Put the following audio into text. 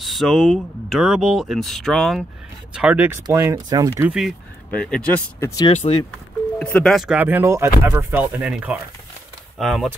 So durable and strong. It's hard to explain. It sounds goofy, but it's seriously, it's the best grab handle I've ever felt in any car. Let's